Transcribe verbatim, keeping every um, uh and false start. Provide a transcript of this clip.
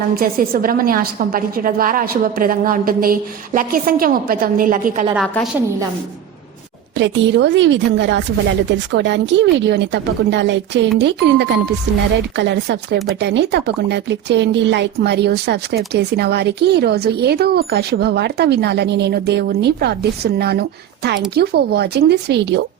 చేసి సుబ్రహ్మణ్య అష్టకం పఠించడం ద్వారా శుభప్రదంగా ఉంటుంది. లక్కీ సంఖ్య ముప్పై తొమ్మిది. లక్కీ కలర్ ఆకాశ నీలం. ప్రతిరోజు ఈ విధంగా రాశి ఫలాలు తెలుసుకోవడానికి వీడియోని తప్పకుండా లైక్ చేయండి. క్రింద కనిపిస్తున్న red colour subscribe button ని తప్పకుండా క్లిక్ చేయండి. లైక్ మరియు సబ్స్క్రైబ్ చేసిన వారికి ఈ రోజు ఏదో ఒక శుభవార్త వినాలని నేను దేవుణ్ణి ప్రార్థిస్తున్నాను. Thank you for watching this video.